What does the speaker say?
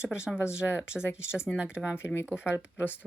Przepraszam Was, że przez jakiś czas nie nagrywałam filmików, ale po prostu